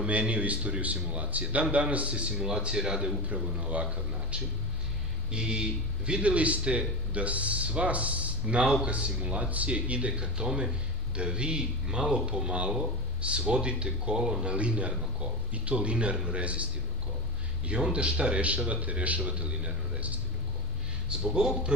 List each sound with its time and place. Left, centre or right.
0.0 s speech: right
17.6 s speech: centre
21.1 s speech: centre